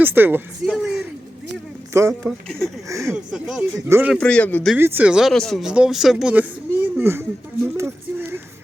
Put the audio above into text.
Пощастило. Цілий рік дивимося. Та. Дуже приємно. Дивіться, зараз знов все буде. Зміни. Так що ми цілий рік.